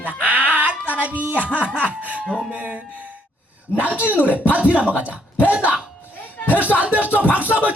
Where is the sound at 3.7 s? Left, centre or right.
Right.